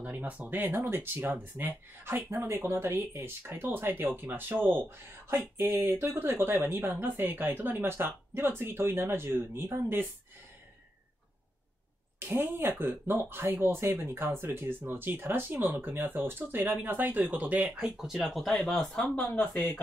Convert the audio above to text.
なりますので、なので違うんですね。はい。なので、このあたり、しっかりと押さえておきましょう。はい。ということで答えは2番が正解となりました。では次、問い72番です。健胃薬の配合成分に関する記述のうち、正しいものの組み合わせを一つ選びなさいということで、はい、こちら答えは3番が正解。